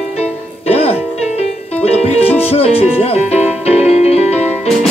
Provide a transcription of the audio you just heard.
Yeah. With the Beatles and Searchers, yeah.